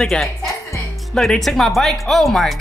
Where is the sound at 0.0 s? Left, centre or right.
Centre.